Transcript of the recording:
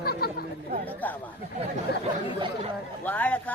வெண்டைக்காவா? வாழைக்காய்.